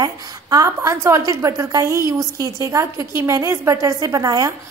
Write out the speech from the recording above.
आप unsalted butter का ही use कीजिएगा, क्योंकि मैंने इस बटर से बनाया।